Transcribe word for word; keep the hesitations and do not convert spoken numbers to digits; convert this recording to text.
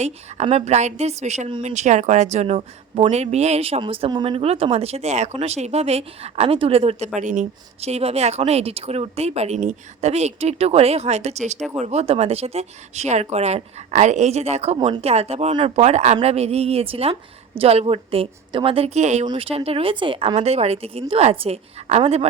আমার ব্রাইডদের special moment share করার জন্য। বোনের বিয়ের সমস্ত মোমেন্টগুলো তোমাদের সাথে এখনও সেইভাবে আমি তুলে ধরতে পারিনি, সেইভাবে এখনও এডিট করে উঠতেই পারিনি। তবে একটু একটু করে হয়তো চেষ্টা করব তোমাদের সাথে শেয়ার করার। আর এই যে দেখো, বোনকে আলতা পরানোর পর আমরা বেরিয়ে গিয়েছিলাম জল ভরতে। তোমাদের কি এই অনুষ্ঠানটা রয়েছে? আমাদের বাড়িতে কিন্তু আছে। আমাদের।